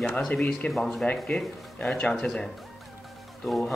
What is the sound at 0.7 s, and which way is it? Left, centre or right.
A man's voice, centre.